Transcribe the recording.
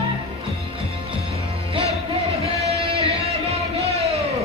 かっ飛ばせ山本。